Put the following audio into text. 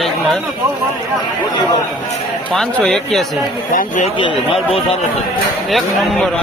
581. 581. માલ બહુ સારો છે. એક નંબર.